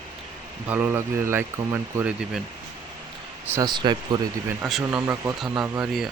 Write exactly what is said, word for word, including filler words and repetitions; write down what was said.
ভালো লাগলে like comment করে দিবেন, সাবস্ক্রাইব করে দিবেন। আসুন আমরা কথা না বাড়িয়ে।